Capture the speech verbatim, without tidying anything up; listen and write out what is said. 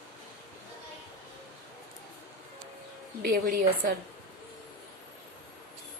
બેવડી અસર.